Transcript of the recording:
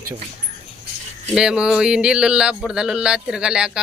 మేము ఈ నీళ్ళల్లో బురదలుల్లా తిరగలేక.